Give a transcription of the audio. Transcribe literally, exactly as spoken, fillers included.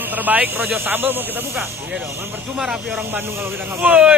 Terbaik Rojo Sambal mau kita buka. Iya dong, kan percuma Raffi orang Bandung kalau kita nggak buka. Woi.